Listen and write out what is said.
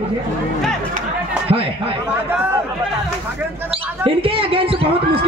है। इनके अगेंस्ट बहुत मुश्किल।